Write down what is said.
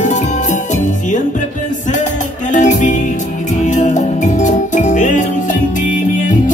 Siempre pensé que la envidia era un sentimiento.